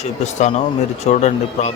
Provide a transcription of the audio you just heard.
చూపిస్తాను, మీరు చూడండి.